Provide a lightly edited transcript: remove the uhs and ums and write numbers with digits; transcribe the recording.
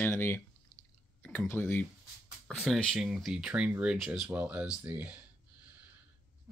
Completely finishing the train bridge as well as the